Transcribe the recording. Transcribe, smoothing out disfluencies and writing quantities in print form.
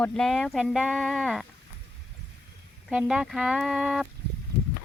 มดแล้วแพนด้า แพนด้าครับ